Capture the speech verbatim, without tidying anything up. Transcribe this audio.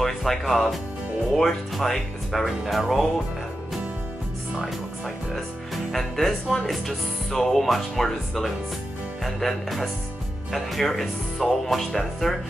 So it's like a board type, it's very narrow and side looks like this. And this one is just so much more resilient, and then it has, and hair is so much denser.